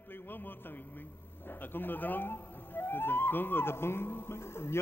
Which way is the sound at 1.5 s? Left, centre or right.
Left.